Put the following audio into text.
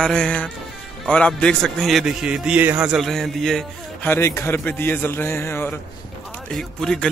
रहे हैं। और आप देख सकते हैं, ये देखिए दिए यहाँ जल रहे हैं, दिए हर एक घर पे दिए जल रहे हैं और एक पूरी गली।